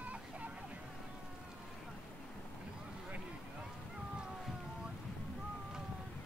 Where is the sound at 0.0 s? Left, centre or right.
Right.